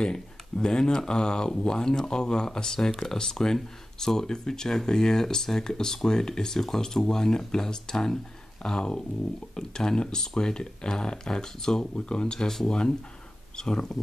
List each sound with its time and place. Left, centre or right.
0.0 s speech: centre